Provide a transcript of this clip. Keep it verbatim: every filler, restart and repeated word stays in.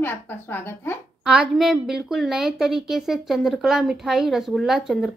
में आपका स्वागत है। आज मैं बिल्कुल नए तरीके से चंद्रकला मिठाई रसगुल्ला चंद्र।